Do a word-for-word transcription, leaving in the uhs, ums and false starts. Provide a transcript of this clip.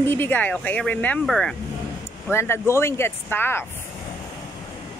Bibigay, okay? Remember, when the going gets tough,